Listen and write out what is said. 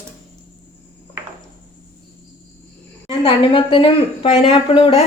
ഞാൻ തണ്ണിമത്തനും പൈനാപ്പിളും കൂടെ